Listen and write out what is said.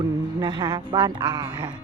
นะคะ บ้านอาค่ะ